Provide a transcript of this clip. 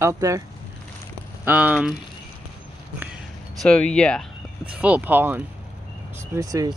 Out there. So yeah, it's full of pollen. It's basically